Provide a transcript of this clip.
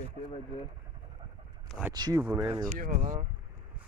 Vai dizer. Ativo, né, meu? Ativo lá.